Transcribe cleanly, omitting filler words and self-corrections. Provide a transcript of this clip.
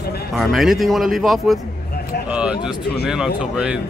All right, man. Anything you want to leave off with? Just tune in October 8th.